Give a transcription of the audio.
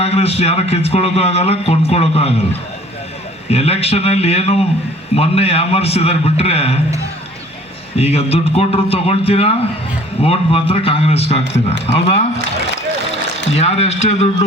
ಕಾಂಗ್ರೆಸ್ ಯಾರು ಕಿತ್ಕೊಳ್ಳೋಕ್ಕೂ ಆಗಲ್ಲ, ಕೊಂಡ್ಕೊಳ್ಳೋಕ್ಕೂ ಆಗಲ್ಲ. ಎಲೆಕ್ಷನಲ್ಲಿ ಏನು ಮೊನ್ನೆ ಯಾಮರ್ಸಿದಾರೆ ಬಿಟ್ಟರೆ, ಈಗ ದುಡ್ಡು ಕೊಟ್ಟರು ತಗೊಳ್ತೀರಾ, ವೋಟ್ ಮಾತ್ರ ಕಾಂಗ್ರೆಸ್ಗೆ ಹಾಕ್ತೀರಾ, ಹೌದಾ? ಯಾರೆಷ್ಟೇ ದುಡ್ಡು.